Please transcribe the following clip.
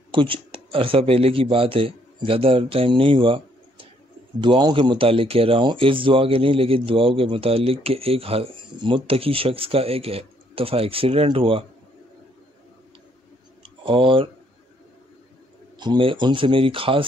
कुछ अरसा पहले की बात है, ज़्यादा टाइम नहीं हुआ, दुआओं के मुतालिक कह रहा हूँ, इस दुआ के नहीं लेकिन दुआओं के मुतालिक कि एक मुत्तकी शख्स का एक दफ़ा एक्सीडेंट हुआ और मैं उनसे मेरी ख़ास।